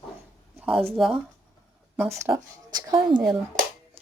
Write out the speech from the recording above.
Fazla masraf çıkarmayalım.